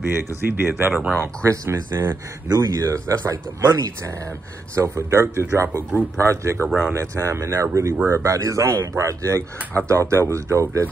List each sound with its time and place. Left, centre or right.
0.0 s speech: right
1.4 s speech: right
2.6 s speech: right
4.8 s speech: right